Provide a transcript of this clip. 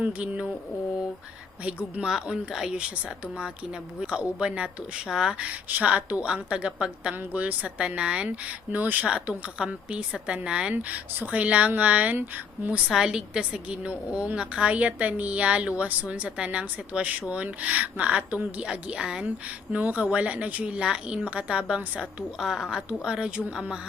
Ginoo mahigugmaon kaayo siya sa atong mga kinabuhi. Kauban nato siya, siya ato ang tagapagtanggol sa tanan, no, siya atong kakampi sa tanan. So kailangan musalig ta sa Ginoo nga kaya ta niya luwason sa tanang sitwasyon nga atong giagian, no, kay wala na juy lain makatabang sa atoa, ang atoa ra jung Amahan.